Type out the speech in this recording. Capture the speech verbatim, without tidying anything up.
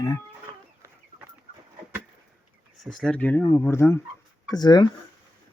Sesler geliyor mu buradan? Kızım.